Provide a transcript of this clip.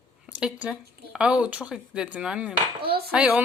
Ekle. Aa, çok ekledin annem. Olsun. Hayır.